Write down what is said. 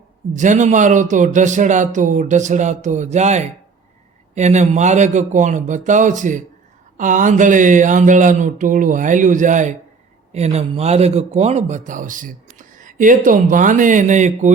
જનમારો તો ઢસડાતો ઢસડાતો જાય, એને માર્ગ કોણ બતાવશે? આ આંધળે આંધળાનું ટોળું હાલ્યું જાય, એને માર્ગ કોણ બતાવશે? એ તો માને નહીં કોઈ.